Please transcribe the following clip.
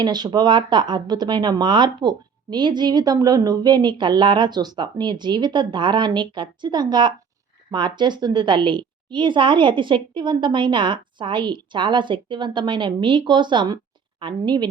శుభవార్త, అద్భుతమైన మార్పు నీ జీవితంలో నువ్వే నీ కల్లారా చూస్తావు. నీ జీవిత దారాన్ని ఖచ్చితంగా మార్చేస్తుంది తల్లి. ఈసారి అతి శక్తివంతమైన సాయి, చాలా శక్తివంతమైన మీకోసం అన్నీ.